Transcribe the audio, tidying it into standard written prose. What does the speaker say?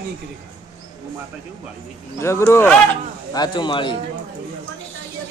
હું માતા કેવું ભાળી ગઈ? જબરું સાચું માળી.